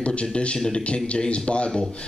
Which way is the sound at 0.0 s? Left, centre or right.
Left.